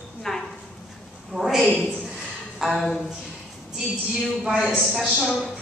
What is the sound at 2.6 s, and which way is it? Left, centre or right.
Speech, centre.